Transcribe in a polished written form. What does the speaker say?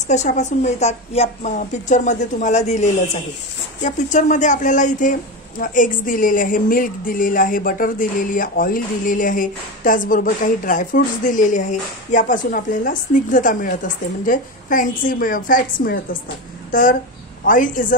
कशापासून मिळतात या पिक्चरमध्ये तुम्हाला दिलेलंच आहे. या पिक्चरमध्ये आपल्याला इथे एग्स दिलेले आहे, मिल्क दिलेलं आहे, बटर दिलेली आहे, ऑइल दिलेले आहे, त्याचबरोबर काही ड्रायफ्रूट्स दिलेले आहे. यापासून आपल्याला स्निग्धता मिळत असते, म्हणजे फॅट्स मिळत असतात. तर ऑइल is.